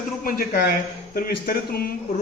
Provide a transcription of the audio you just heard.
रूप म्हणजे काय? तर विस्तारित.